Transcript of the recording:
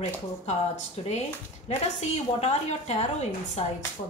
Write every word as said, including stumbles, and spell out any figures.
Oracle cards today. Let us see what are your tarot insights for